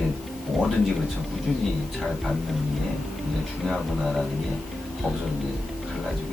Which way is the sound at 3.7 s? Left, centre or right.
Centre.